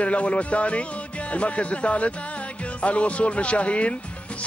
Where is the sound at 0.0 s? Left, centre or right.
Left.